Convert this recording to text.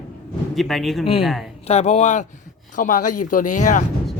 หยิบใบนี้ขึ้นมือได้ ใช่เพราะว่าเข้ามาก็หยิบตัวนี้ฮะ